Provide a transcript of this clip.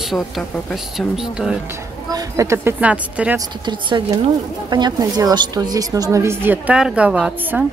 Вот такой костюм стоит. Это 15 ряд, 131. Ну, понятное дело, что здесь нужно везде торговаться.